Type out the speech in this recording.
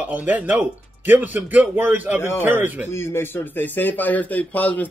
On that note, give them some good words of encouragement. Please make sure to stay safe out here, stay positive,